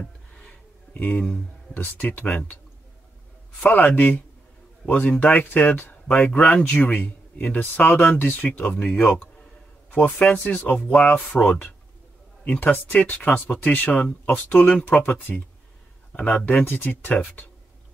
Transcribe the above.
In the statement, Falade was indicted by a grand jury in the Southern District of New York for offenses of wire fraud, interstate transportation of stolen property, and identity theft.